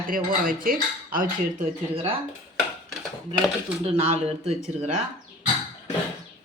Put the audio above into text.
ராத்திரியே ஊற வச்சு அவிச்சு எடுத்து வச்சுருக்கிறேன். ப்ரெட்டு துண்டு 4 எடுத்து வச்சுருக்கிறேன்.